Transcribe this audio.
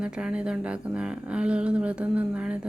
നിന്നിട്ടാണ് ഇതുണ്ടാക്കുന്നത്. ആളുകൾ വൃതം നിന്നാണ്.